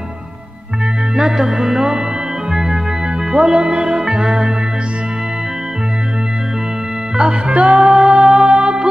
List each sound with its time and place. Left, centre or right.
1.1 s music: centre
3.3 s speech: centre
7.2 s music: right
7.9 s music: centre